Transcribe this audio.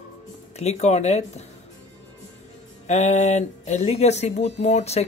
Click on it, and a legacy boot mode.